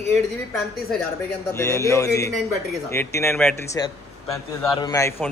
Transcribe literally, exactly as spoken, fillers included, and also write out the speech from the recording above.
Eight GB पैंतीस हजार रुपए के अंदर दे देंगे, eighty nine battery के साथ। Eighty nine battery से पैंतीस हजार रुपए में आईफोन।